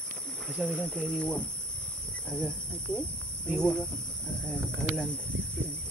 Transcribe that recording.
Allá adelante hay Biguá. Allá. ¿Aquí? Biguá. Adelante.